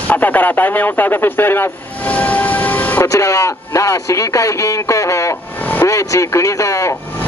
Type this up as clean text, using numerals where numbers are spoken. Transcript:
朝から大変お騒がせしております。こちらは那覇市議会議員候補上地国蔵。